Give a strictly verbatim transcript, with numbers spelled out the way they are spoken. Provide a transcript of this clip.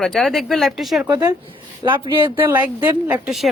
যারা দেখবেন লাইভটা শেয়ার করে দেন, লাভ রিয়াক্ট দেন, লাইক দেন, লাইভটা শেয়ার।